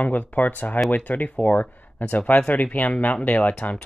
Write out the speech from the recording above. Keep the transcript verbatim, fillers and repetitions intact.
With parts of Highway thirty-four until five thirty p m. Mountain Daylight Time.